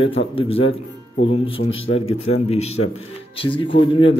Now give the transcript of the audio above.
Tatlı, güzel, olumlu sonuçlar getiren bir işlem. Çizgi koyduğum yerler.